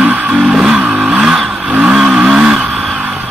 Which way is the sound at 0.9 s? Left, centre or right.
Right.